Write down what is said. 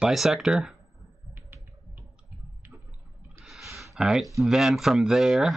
Bisector. All right, then from there,